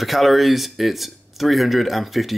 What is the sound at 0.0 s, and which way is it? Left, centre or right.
Speech, centre.